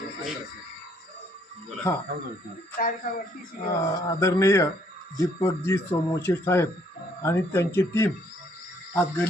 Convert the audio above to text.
हां, आदरणीय दीपकजी सोमवंशी साहेब आणि त्यांची टीम आज.